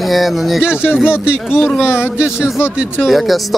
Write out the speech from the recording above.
Nie, no nie 10 zł, kurwa, 10 zł, co? Jak ja 100.